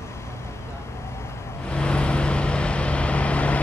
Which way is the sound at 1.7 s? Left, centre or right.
Centre.